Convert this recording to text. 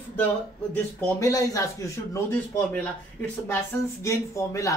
This formula is asked, you should know this formula. It's Mason's gain formula.